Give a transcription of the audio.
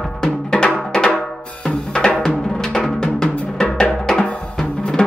(no speech)